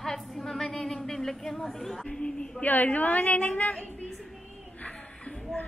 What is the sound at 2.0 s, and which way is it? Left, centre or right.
Speech, centre.